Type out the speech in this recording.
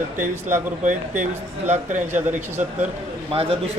23 लाख रुपये, 23,83,170. माझा दुसरा.